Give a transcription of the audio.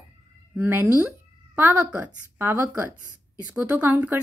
many power cuts, power cuts इसको तो count कर।